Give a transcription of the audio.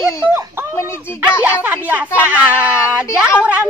Meni jiga Biasa-biasa aja urang.